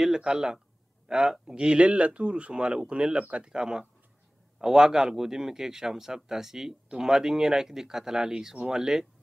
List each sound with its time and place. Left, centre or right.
0.0 s speech: centre